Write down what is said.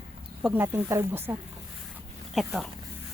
Huwag nating talbusan. Ito.